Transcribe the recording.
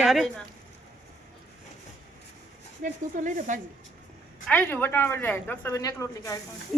અરે બેન, તું તો લઈ લે ભાજી. આવી ગયું વટાણા વટાણા. દક્ષાબેન એક રોટલી ખાય.